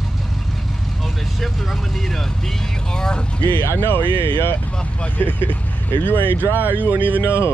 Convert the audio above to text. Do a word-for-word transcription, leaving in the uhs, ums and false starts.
On the shifter, I'm gonna need a D R. Yeah, I know, yeah, yeah. If you ain't drive, you won't even know.